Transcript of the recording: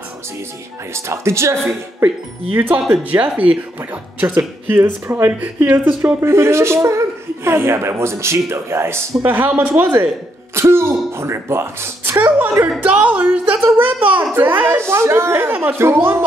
That was easy. I just talked to Jeffy. Wait, you talked to Jeffy? Oh my god, Joseph, he is Prime. He has the strawberry banana Prime. Yeah, but it wasn't cheap though, guys. How much was it? $200. $200? That's a ripoff, Dad! Why would you pay that much for one